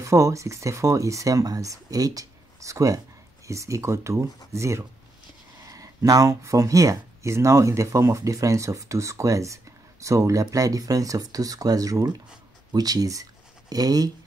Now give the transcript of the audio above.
64 is same as 8 square is equal to 0. Now from here is now in the form of difference of two squares. So we'll apply difference of two squares rule, which is a.